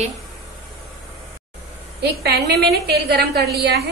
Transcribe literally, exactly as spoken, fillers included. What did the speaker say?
एक पैन में मैंने तेल गरम कर लिया है।